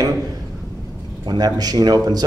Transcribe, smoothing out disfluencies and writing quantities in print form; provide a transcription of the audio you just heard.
When that machine opens